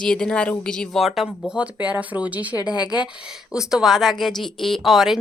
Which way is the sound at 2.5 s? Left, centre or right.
Left.